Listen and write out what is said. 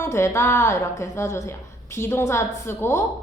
되다 이렇게 써주세요. be동사 쓰고.